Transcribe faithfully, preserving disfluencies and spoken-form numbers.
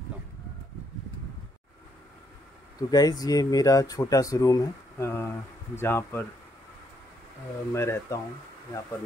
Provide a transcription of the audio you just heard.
तो गाइज़ ये मेरा छोटा सा रूम है जहाँ पर मैं रहता हूँ। यहाँ पर।